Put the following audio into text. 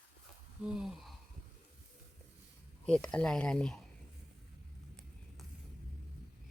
เห็ดอะไรล่ะนี่